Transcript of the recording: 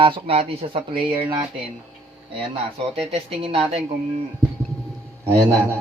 Pasok natin siya sa player natin. Ayan na. So, tetestingin natin kung ayan na.